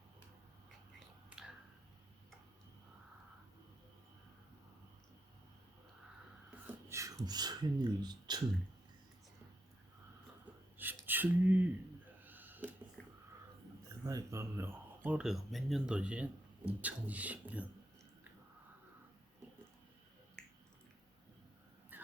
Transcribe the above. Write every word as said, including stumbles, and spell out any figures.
지금 서인이가 이천십칠, 내가 이걸 올해가 몇 년도지? 이천이십 년.